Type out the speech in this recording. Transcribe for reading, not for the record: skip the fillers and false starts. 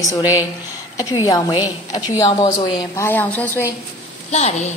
ဆိုလဲအဖြူရောင်ပဲ။အဖြူရောင်ပေါ်ဆိုရင်ဘာရောင်ဆွဲဆွဲလှတယ်။